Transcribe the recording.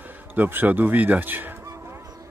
Do przodu widać.